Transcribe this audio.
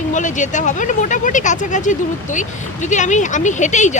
মলে যেতে হবে, মানে মোটামুটি কাছাকাছি দূরত্বই, যদি আমি হেঁটেই যাব।